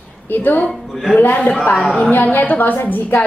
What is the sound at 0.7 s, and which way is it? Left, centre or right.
Speech, centre.